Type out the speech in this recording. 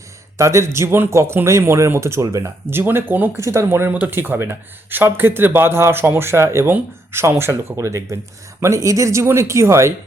তাদের জীবন কখনোই মনের মতো চলবে না। জীবনে কোনো কিছু তার মনের মতো ঠিক হবে না। সব ক্ষেত্রে বাধা, সমস্যা এবং সমস্যা লক্ষ্য করে দেখবেন। মানে এদের জীবনে কি হয়?